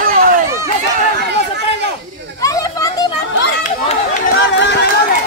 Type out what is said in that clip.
¡No se tenga, no se tenga! ¡Dale, Fátima! ¡Dale, dale, dale!